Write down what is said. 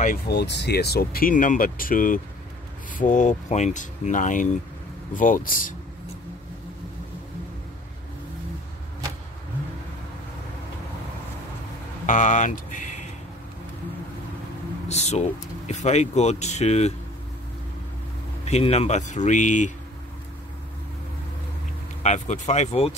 5 volts here. So pin number 2, 4.9 volts. And so if I go to pin number 3, I've got 5 volts.